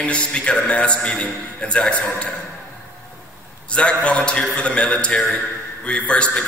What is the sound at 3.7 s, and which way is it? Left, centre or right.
A man's voice, centre.